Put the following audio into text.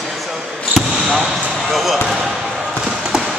Yourself. Bounce, go up.